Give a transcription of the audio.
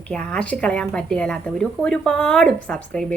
Cash കളയാൻ പറ്റുകയില്ലാത്തവരും ഒക്കെ ഒരുപാട് സബ്സ്ക്രൈബേഴ്സ്.